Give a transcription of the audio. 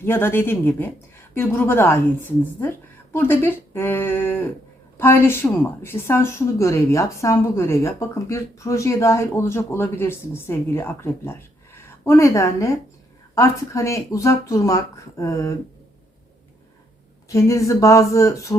Ya da dediğim gibi bir gruba dahilsinizdir. Burada bir paylaşım var. İşte sen şunu görev yap, sen bu görev yap. Bakın bir projeye dahil olacak olabilirsiniz sevgili akrepler. O nedenle artık hani uzak durmak, kendinizi bazı